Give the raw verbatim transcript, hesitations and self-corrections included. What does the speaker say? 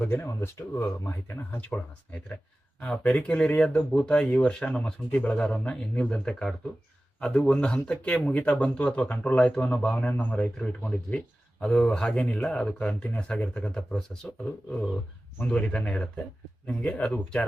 ಬಗ್ಗೆನೇ ಒಂದಷ್ಟು ಮಾಹಿತಿಯನ್ನು ಹಂಚ್ಕೊಳ್ಳೋಣ ಸ್ನೇಹಿತರೆ. ಪೆರಿಕ್ಯುಲೇರಿಯಾದ ಭೂತ ಈ ವರ್ಷ ನಮ್ಮ ಶುಂಠಿ ಬೆಳೆಗಾರರನ್ನು ಇನ್ನಿಲ್ದಂತೆ ಕಾಡ್ತು. ಅದು ಒಂದು ಹಂತಕ್ಕೆ ಮುಗಿತಾ ಬಂತು ಅಥವಾ ಕಂಟ್ರೋಲ್ ಆಯಿತು ಅನ್ನೋ ಭಾವನೆಯನ್ನು ನಮ್ಮ ರೈತರು ಇಟ್ಕೊಂಡಿದ್ವಿ. ಅದು ಹಾಗೇನಿಲ್ಲ, ಅದು ಕಂಟಿನ್ಯೂಸ್ ಆಗಿರ್ತಕ್ಕಂಥ ಪ್ರೋಸೆಸ್ಸು, ಅದು ಮುಂದುವರಿತಾನೆ ಇರುತ್ತೆ. ನಿಮಗೆ ಅದು ಉಪಚಾರ.